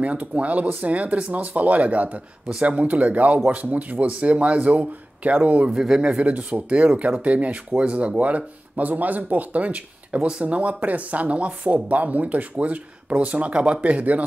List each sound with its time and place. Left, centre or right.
0.0 s speech: right
5.7 s speech: centre
6.2 s speech: right